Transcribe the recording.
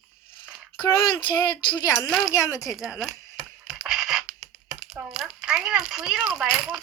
그러면 쟤 둘이 안 나오게 하면 되지 않아? 그런가? 아니면 브이로그 말고.